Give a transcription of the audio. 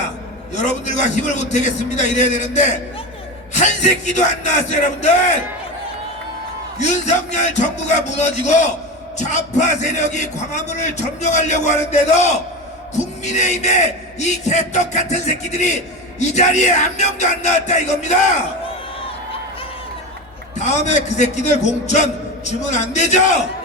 여러분들과 힘을 보태겠습니다 이래야 되는데 한 새끼도 안 나왔어요, 여러분들. 윤석열 정부가 무너지고 좌파 세력이 광화문을 점령하려고 하는데도 국민의힘의 이 개떡 같은 새끼들이 이 자리에 한 명도 안 나왔다 이겁니다. 다음에 그 새끼들 공천 주면 안 되죠?